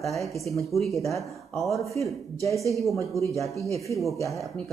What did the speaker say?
है किसी मजबूरी के तहत, और फिर जैसे ही वो मजबूरी जाती है फिर वो क्या है अपनी।